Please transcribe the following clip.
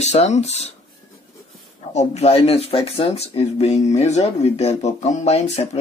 Of dryness fractions is being measured with the help of combined separate.